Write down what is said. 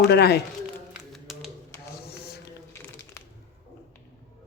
Powder आहे.